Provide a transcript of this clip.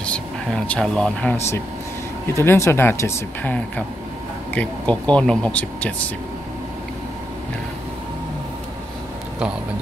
75 ชาร้อน 50 อิตาเลียนโซดา 75 ครับ เกโกโก้นม 60 70 ก็บรร